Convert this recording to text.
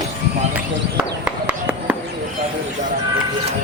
মানুষের। তাদের যারা।